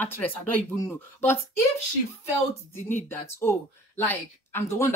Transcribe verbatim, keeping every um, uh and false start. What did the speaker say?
Actress, I don't even know. But if she felt the need that, oh, like, I'm the one.